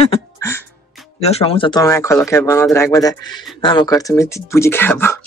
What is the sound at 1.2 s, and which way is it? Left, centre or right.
Speech, left.